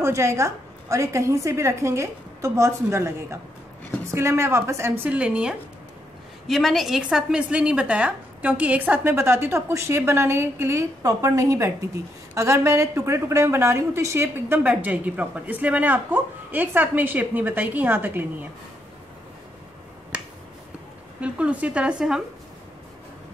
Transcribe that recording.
हो जाएगा और ये कहीं से भी रखेंगे तो बहुत सुंदर लगेगा। इसके लिए मैं वापस एमसील लेनी है। ये मैंने एक साथ में इसलिए नहीं बताया क्योंकि एक साथ में बताती तो आपको शेप बनाने के लिए प्रॉपर नहीं बैठती थी। अगर मैंने टुकड़े टुकड़े में बना रही हूँ तो शेप एकदम बैठ जाएगी प्रॉपर, इसलिए मैंने आपको एक साथ में शेप नहीं बताई कि यहाँ तक लेनी है। बिल्कुल उसी तरह से हम।